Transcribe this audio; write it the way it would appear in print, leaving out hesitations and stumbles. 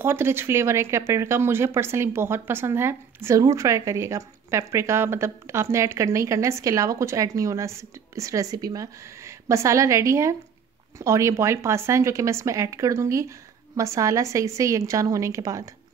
बहुत rich flavour है paprika, मुझे पर्सनली बहुत पसंद है, ज़रूर ट्राई करिएगा। पेपरिका मतलब आपने ऐड करना ही करना है, इसके अलावा कुछ ऐड नहीं होना इस रेसिपी में। मसाला रेडी है और ये बॉयल पास्ता है जो कि मैं इसमें ऐड कर दूँगी मसाला सही से यकजान होने के बाद।